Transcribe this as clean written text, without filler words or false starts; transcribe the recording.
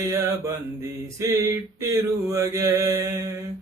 ಬಂಧಿಸಿಟ್ಟಿರುವಗೆ.